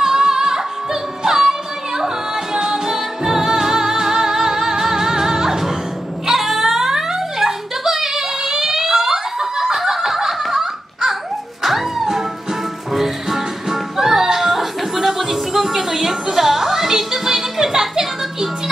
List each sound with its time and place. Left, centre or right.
0.0 s music: centre
6.2 s a sound: centre
11.6 s music: centre